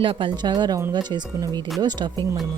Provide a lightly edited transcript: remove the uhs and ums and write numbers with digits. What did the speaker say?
ఇలా పల్చాగా రౌండ్గా చేసుకున్న వీటిలో స్టఫింగ్ మనం.